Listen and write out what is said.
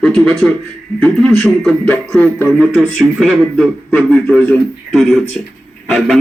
প্রতি বছর বিপুল সংখ্যক দক্ষ, কর্মঠ, শৃঙ্খলাবদ্ধ কর্মীর প্রয়োজন তৈরি হচ্ছে। আর।